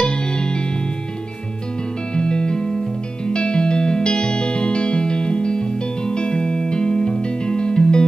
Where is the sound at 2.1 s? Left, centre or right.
Left.